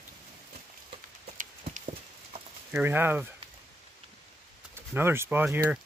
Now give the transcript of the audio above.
Here we have another spot here.